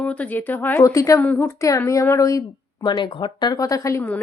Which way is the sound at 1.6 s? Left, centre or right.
Left.